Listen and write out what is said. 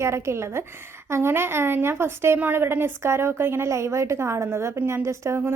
ക്കാറൊക്കെ ഉള്ളത്. അങ്ങനെ ഞാൻ ഫസ്റ്റ് ടൈമാണ് ഇവരുടെ നിസ്കാരമൊക്കെ ഇങ്ങനെ ലൈവായിട്ട് കാണുന്നത്. അപ്പം ഞാൻ ജസ്റ്റ് അതൊന്ന്